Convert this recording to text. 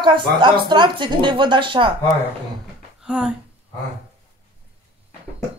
Abstracție când te văd așa. Hai acum. Hai. Hai.